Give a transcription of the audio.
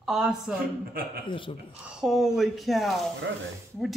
Awesome. Holy cow. What are they?